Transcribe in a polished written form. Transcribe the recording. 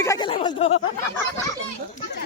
काय केलं बोलतो.